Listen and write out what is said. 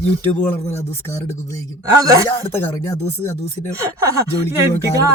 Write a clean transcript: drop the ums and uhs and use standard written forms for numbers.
YouTube വളർന്നാൽ അദൂസ് car എടുക്കുന്നതായിരിക്കും. അടുത്ത കാർ ഇനി അദൂസിന്റെ ജോലിക്ക്. എനിക്ക്.